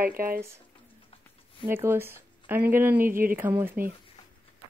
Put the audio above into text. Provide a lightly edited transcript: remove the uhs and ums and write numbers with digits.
Alright, guys. Nicholas, I'm gonna need you to come with me.